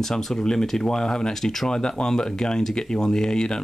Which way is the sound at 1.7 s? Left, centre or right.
Centre.